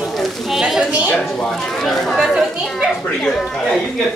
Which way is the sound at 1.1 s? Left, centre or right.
Centre.